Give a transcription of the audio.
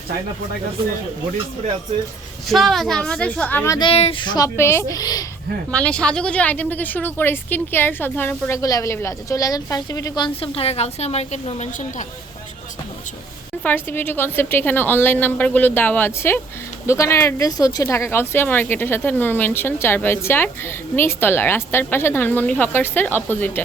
চাইনা product আছে, body spray আছে, সব আছে আমাদের শপে। মানে সাজুগুজুর আইটেম থেকে শুরু করে স্কিন কেয়ার সব ধরনের প্রোডাক্টগুলো অ্যাভেলেবল আছে। চলে আসেন first beauty concept, Dhaka Gausia market, Noor mansion, Dhaka. First beauty concept, এখানে অনলাইন নাম্বারগুলো দেওয়া আছে। দোকানের অ্যাড্রেস হচ্ছে ঢাকা গাউসিয়া মার্কেটের সাথে নূর ম্যানশন 4/4, নিচতলা, রাস্তার পাশে ধানমন্ডি হকার্সের অপোজিটে।